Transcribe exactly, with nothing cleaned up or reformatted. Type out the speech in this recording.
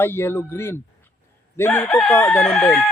Yellow green. Then yung tuka, ganun din.